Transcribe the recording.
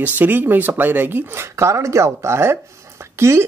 Series में ही supply रहेगी। कारण क्या होता है कि